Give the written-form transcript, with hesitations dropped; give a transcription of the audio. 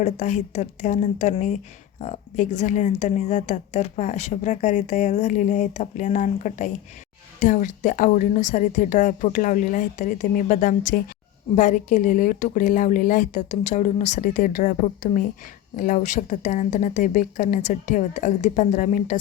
पडत आहेत. तर त्यानंतरने बेक झाल्यानंतरने जातात. तर पहा, अशा प्रकारे तयार झालेले आहेत आपल्या नानकटाई. त्यावर ते आवडीनुसार इथे ड्रायफ्रूट लावलेले आहे. तर इथे मी बदामचे बारीक केलेले तुकडे लावलेले आहेत. तर तुमच्या आवडीनुसार इथे ड्रायफ्रूट तुम्ही लावू शकता. त्यानंतर ते बेक करण्याचं ठेवत अगदी 15 मिनटं.